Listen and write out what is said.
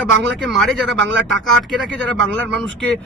বাংলাকে মারে, যারা বাংলার টাকা আটকে রাখে, যারা বাংলার মানুষকে।